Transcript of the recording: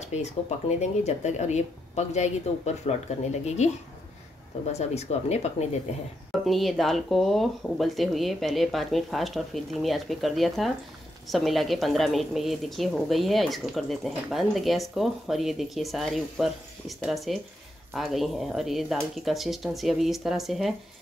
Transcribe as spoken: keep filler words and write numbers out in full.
पे इसको पकने देंगे जब तक, और ये पक जाएगी तो ऊपर फ्लोट करने लगेगी। तो बस अब इसको अपने पकने देते हैं। अपनी ये दाल को उबलते हुए पहले पाँच मिनट फास्ट और फिर धीमी आंच पे कर दिया था। सब मिला के पंद्रह मिनट में ये देखिए हो गई है। इसको कर देते हैं बंद गैस को। और ये देखिए सारी ऊपर इस तरह से आ गई हैं और ये दाल की कंसिस्टेंसी अभी इस तरह से है।